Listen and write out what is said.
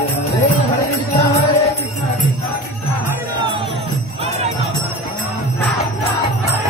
Hare Hare Krishna, Hare Krishna, Krishna Krishna, Hare Hare.